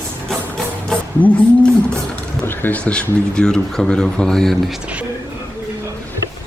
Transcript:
Uhu. Arkadaşlar, şimdi gidiyorum, kameramı falan yerleştir.